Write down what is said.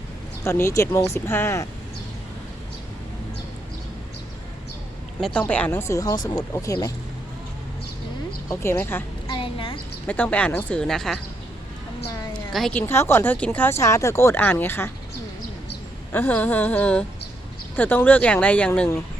ตอนนี้7:15ไม่ต้องไปอ่านหนังสือห้องสมุดโอเคไหม โอเคไหมคะ อะไรนะ ไม่ต้องไปอ่านหนังสือนะคะ ทำไมอ่ะ ก็ให้กินข้าวก่อนเธอกินข้าวช้าเธอก็อดอ่านไงคะ เออเฮ้อเฮ้อเฮ้อเธอต้องเลือกอย่างใดอย่างหนึ่ง